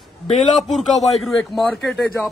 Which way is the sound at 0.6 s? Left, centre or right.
Centre.